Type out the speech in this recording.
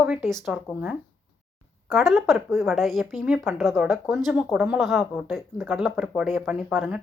ரொம்பவே டேஸ்ட்டாக இருக்குங்க. கடலைப்பருப்பு வடை எப்பயுமே பண்ணுறதோட கொஞ்சமாக குடமிளகா போட்டு இந்த கடலைப்பருப்பு வடையை பண்ணி பாருங்கள்.